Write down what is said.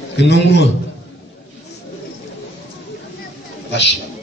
Kɨ nôŋ ruwo. Bashi.